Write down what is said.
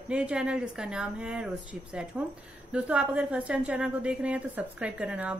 अपने चैनल जिसका नाम है रोज tips at home. दोस्तों, आप अगर first time channel को देख रहे हैं तो सब्सक्राइब करना ना।